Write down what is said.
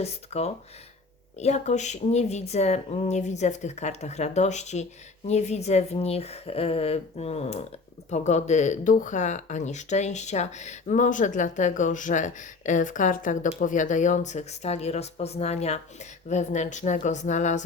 Wszystko. Jakoś nie widzę w tych kartach radości, nie widzę w nich pogody ducha ani szczęścia. Może dlatego, że w kartach dopowiadających stali rozpoznania wewnętrznego znalazłam.